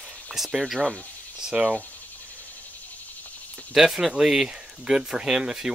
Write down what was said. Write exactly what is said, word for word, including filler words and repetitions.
a spare drum. So definitely good for him if he